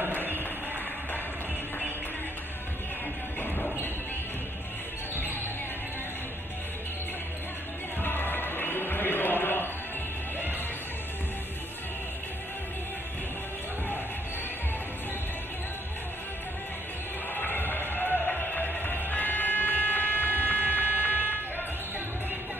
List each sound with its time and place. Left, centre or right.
0.0 s music: right
8.0 s music: left
17.3 s music: left